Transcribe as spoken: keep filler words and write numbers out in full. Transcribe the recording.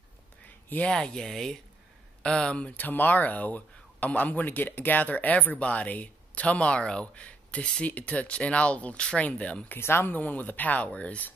Yeah, yay. Um, tomorrow, I'm, I'm gonna get gather everybody tomorrow to see, to, and I'll train them, 'cause I'm the one with the powers.